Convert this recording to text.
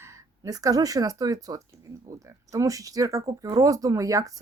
Не скажу, що на 100% він буде. Тому що четвірка кубків — роздуми, як це.